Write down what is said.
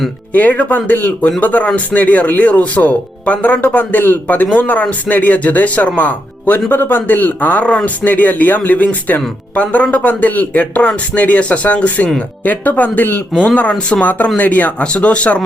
7 പന്തിൽ 9 റൺസ് നേടിയ really Rousseau, 12 പന്തിൽ 13 റൺസ് നേടിയ ജിതേഷ് ശർമ്മ, 9 പന്തിൽ 6 റൺസ് നേടിയ ലിയാം ലിവിങ്സ്റ്റൺ, 12 പന്തിൽ 8 റൺസ് നേടിയ ശശാങ്ക് സിംഗ്, 8 പന്തിൽ 3 റൺസ് മാത്രം നേടിയ അശുതോഷ് ശർമ്മ.